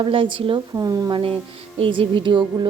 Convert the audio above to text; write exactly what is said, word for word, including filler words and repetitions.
লাগছিল ফোন, মানে এই যে ভিডিওগুলো।